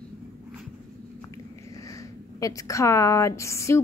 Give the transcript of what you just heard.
It's called